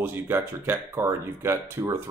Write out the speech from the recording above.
You've got your CAC card, you've got 2 or